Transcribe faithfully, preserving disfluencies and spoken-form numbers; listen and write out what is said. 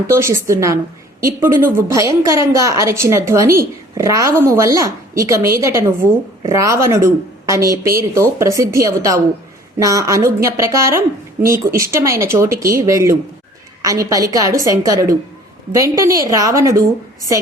సంతోషిస్తున్నాను. ఇప్పుడు నువ్వు భయంకరంగా అరచిన ధ్వని రావము వల్ల ఇక మీదట నువ్వు రావణుడు అనే పేరుతో ప్రసిద్ధి అవుతావు. నా అనుజ్ఞ ప్రకారం నీకు ఇష్టమైన చోటికి వెళ్ళు అని పలికాడు శంకరుడు. వెంటనే రావణుడు.